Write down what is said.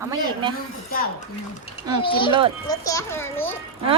เอามาอีกเนี่ย กินโลด หนูแกะให้มามิ